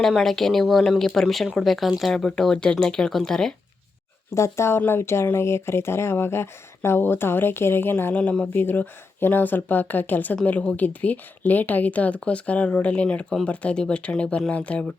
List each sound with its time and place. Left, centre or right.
0.1 s speech: centre
4.4 s speech: left
8.2 s speech: centre
8.5 s speech: left